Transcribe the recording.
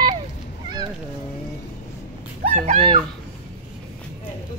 Deixa eu ver.